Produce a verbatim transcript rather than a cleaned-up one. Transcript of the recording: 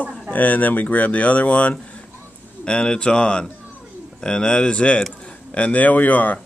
And then we grab the other one, and it's on. And that is it. And there we are.